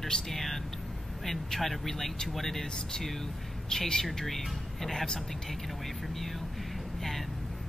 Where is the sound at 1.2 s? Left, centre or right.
Centre.